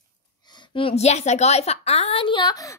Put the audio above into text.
Yes, I got it for Anya.